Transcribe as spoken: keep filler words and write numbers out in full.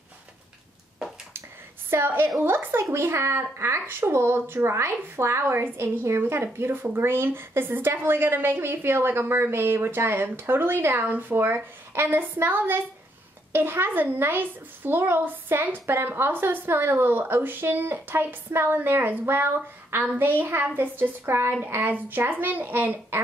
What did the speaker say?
So it looks like we have actual dried flowers in here. We got a beautiful green. This is definitely gonna make me feel like a mermaid, which I am totally down for. And the smell of this, it has a nice floral scent, but I'm also smelling a little ocean type smell in there as well. Um, they have this described as jasmine and